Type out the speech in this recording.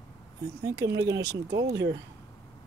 I think I'm going to have some gold here.